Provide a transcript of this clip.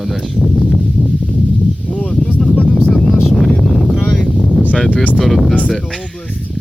Дальше. От, ми знаходимося в нашому рідному краї, Сайт твою сторону несе. Черкаська область.